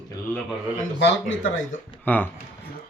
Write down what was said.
ಎಲ್ಲ ಮರದಲ್ಲೇ. ಒಂದು ಬಾಲ್ಕನಿ ಥರ ಇದು. ಇದು.